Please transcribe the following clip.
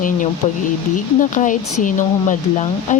Inyong pag-ibig na kahit sinong humadlang ay